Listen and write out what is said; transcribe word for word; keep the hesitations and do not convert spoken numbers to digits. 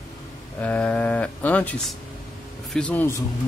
É, antes, eu fiz uns